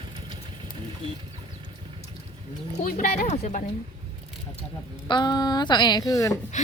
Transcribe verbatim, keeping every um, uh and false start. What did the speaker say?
คุยไม่ได้ได้ของเสียบัตรนี้ ป้าสาวแอคือ